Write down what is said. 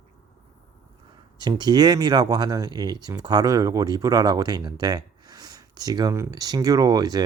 지금 DM이라고 하는 이 지금 괄호 열고 리브라라고 돼 있는데 지금 신규로 이제